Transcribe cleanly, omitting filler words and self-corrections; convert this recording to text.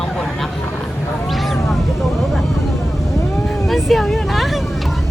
ข้างบนนะคะ มันเสียวอยู่นะ